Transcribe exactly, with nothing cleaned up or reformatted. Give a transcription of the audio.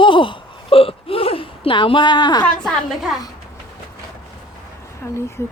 หนาวมาก ทางสั่นเลยค่ะ อันนี้คือ